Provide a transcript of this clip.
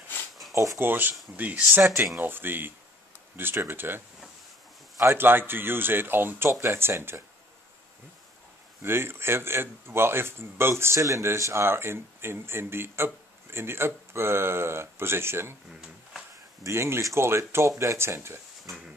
Of course, the setting of the distributor, I'd like to use it on top dead center. Well, if both cylinders are in the up position, the English call it top dead center.